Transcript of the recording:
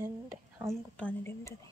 했는데 아무것도 안 했는데 힘드네.